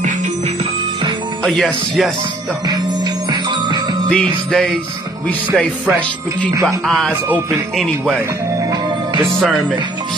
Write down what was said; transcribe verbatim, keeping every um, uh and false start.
Uh, yes, yes. Uh, these days, we stay fresh, but keep our eyes open anyway. Discernment.